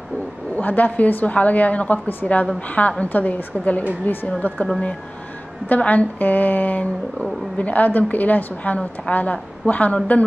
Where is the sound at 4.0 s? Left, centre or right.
Left.